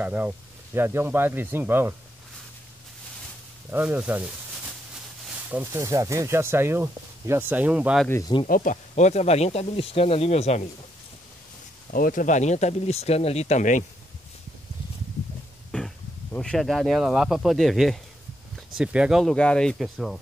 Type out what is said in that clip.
Canal. Já deu um bagrezinho bom. Ó, meus amigos. Como vocês já viram, já saiu um bagrezinho. Opa, outra varinha tá beliscando ali, meus amigos. A outra varinha tá beliscando ali também. Vamos chegar nela lá para poder ver se pega o lugar aí, pessoal.